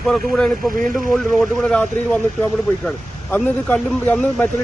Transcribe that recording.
പുറത്തുകൂടെയാണ് ഇപ്പോൾ വീണ്ടും റോഡ് കൂടെ രാത്രിയിൽ വന്നിട്ട് നമ്മൾ പോയിക്കാണ്. അന്ന് ഇത് കല്ലും അന്ന് മെറ്റൽ.